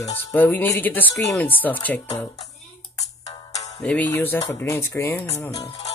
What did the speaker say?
But we need to get the screen and stuff checked out. Maybe use that for green screen? I don't know.